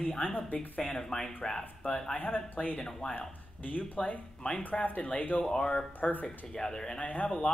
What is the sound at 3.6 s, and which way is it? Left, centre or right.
A man's voice, left.